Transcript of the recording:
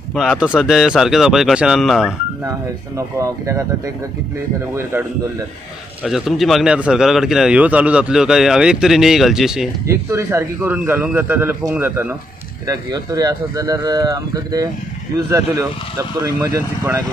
पूण आतां सद्या हे सारकें जावपाचें कंडिशनान ना. ना, हे नको हांव कित्याक आतां तांकां कितले जाल्यार वयर काडून दवरल्यात. अच्छा, तुमची मागणी आतां सरकारा कडेन कितें, ह्यो चालू जातल्यो काय हांगा एक तरी नेय घालची अशी? एक तरी सारकी करून घालूंक जाता जाल्यार पळोवंक जाता न्हू, कित्याक ह्यो तरी आसत जाल्यार आमकां कितें यूज जातल्यो, जप करून इमर्जन्सी कोणाक.